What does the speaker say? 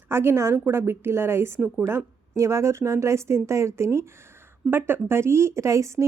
ಹಾಗೆ ನಾನು ಕೂಡ ಬಿಟ್ಟಿಲ್ಲ ರೈಸ್ನು ಕೂಡ. ಯಾವಾಗಾದ್ರೂ ನಾನು ರೈಸ್ ತಿಂತಾ ಇರ್ತೀನಿ, ಬಟ್ ಬರೀ ರೈಸ್ನೇ.